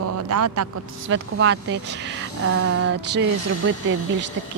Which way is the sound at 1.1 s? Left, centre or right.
Right.